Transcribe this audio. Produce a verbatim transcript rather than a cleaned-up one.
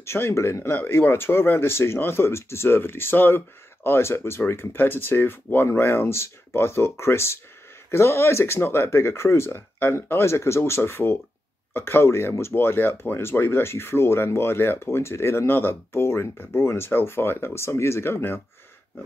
Chamberlain, and that, he won a twelve round decision. I thought it was deservedly so. Isaac was very competitive, won rounds, but I thought Chris, because Isaac's not that big a cruiser, and Isaac has also fought Okolie and was widely outpointed as well. He was actually floored and widely outpointed in another boring, boring as hell fight. That was some years ago now. That